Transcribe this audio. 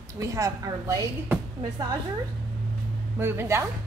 We have our leg massagers moving down.